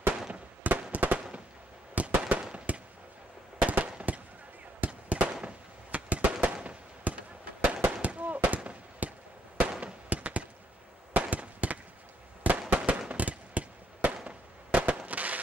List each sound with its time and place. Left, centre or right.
0.9 s fireworks: right
3.6 s firecracker: right
4.7 s fireworks: right
8.5 s firecracker: right
9.6 s fireworks: centre
10.0 s fireworks: right
11.1 s a sound: right
12.4 s fireworks: right